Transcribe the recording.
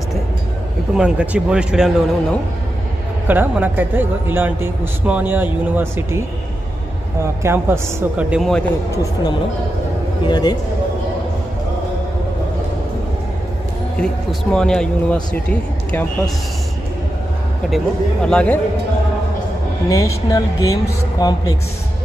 ఇప్పుడు మనం గచ్చిబౌలి స్టేడియంలోనే ఉన్నాము. ఇక్కడ మనకైతే ఇలాంటి ఉస్మానియా యూనివర్సిటీ క్యాంపస్ ఒక డెమో అయితే చూస్తున్నాం మనం. ఇది ఉస్మానియా యూనివర్సిటీ క్యాంపస్ ఒక డెమో. అలాగే national games complex.